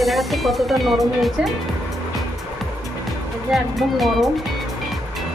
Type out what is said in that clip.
দেখাচ্ছি কতটা নরম হয়েছে, এই যে একদম নরম।